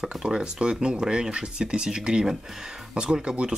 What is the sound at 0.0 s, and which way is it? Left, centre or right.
Speech, centre.